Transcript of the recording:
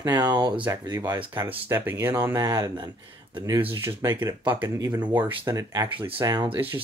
Now. Zachary Levi is kind of stepping in on that, and then the news is just making it fucking even worse than it actually sounds. It's just